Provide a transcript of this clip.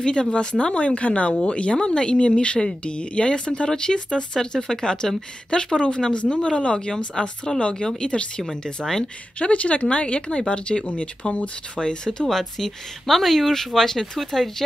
Witam Was na moim kanału. Ja mam na imię Michelle D. Ja jestem tarocista z certyfikatem. Też porównam z numerologią, z astrologią i też z Human Design, żeby Ci tak jak najbardziej umieć pomóc w Twojej sytuacji. Mamy już właśnie tutaj.